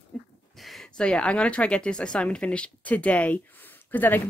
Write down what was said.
So yeah, I'm gonna try get this assignment finished today, because then I can